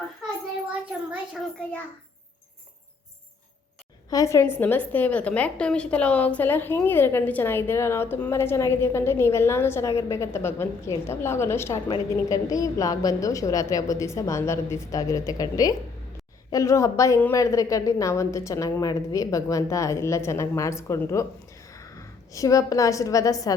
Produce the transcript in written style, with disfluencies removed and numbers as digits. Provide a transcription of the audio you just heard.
Mahadeva ಶಂಭ Shankara. Hi friends, ನಮಸ್ತೆ. Welcome back to Mishita vlogs. ಎಲ್ಲರೂ ಹೆಂಗಿದ್ದೀರ ಕಣ್ರಿ? ಚೆನ್ನಾಗಿದ್ದೀರಾ? ನಾವು ತುಂಬಾ ಚೆನ್ನಾಗಿದ್ದೀವಿ ಕಣ್ರಿ. ನೀವೆಲ್ಲನೂ ಚೆನ್ನಾಗಿರ್ಬೇಕಂತ ಭಗವಂತ ಕೇಳ್ತಾ ವ್ಲಾಗನ್ನು ಸ್ಟಾರ್ಟ್ ಮಾಡಿದ್ದೀನಿ ಕಣ್ರಿ. ವ್ಲಾಗ್ ಬಂದು ಶಿವರಾತ್ರಿ ಹಬ್ಬದ ದಿವಸ, ಭಾನುವಾರದ ದಿವಸದಾಗಿರುತ್ತೆ ಕಣ್ರಿ. ಎಲ್ಲರೂ ಹಬ್ಬ ಹೆಂಗೆ ಮಾಡಿದ್ರಿ ಕಣ್ರಿ? ನಾವಂತೂ ಚೆನ್ನಾಗಿ ಮಾಡಿದ್ವಿ. ಭಗವಂತ ಎಲ್ಲ ಚೆನ್ನಾಗಿ ಮಾಡಿಸ್ಕೊಂಡ್ರು. ಶಿವಪ್ಪನ ಆಶೀರ್ವಾದ.